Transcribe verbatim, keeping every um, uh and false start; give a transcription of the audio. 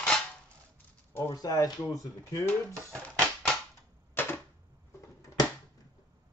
Oversized goes to the kids.